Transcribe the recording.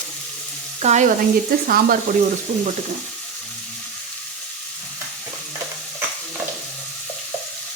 காய் வதங்கிட்டு சாம்பார் பொடி ஒரு ஸ்பூன் போட்டுக்கலாம்.